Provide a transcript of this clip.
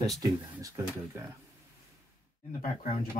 Let's do that. Let's go, go, go. In the background, you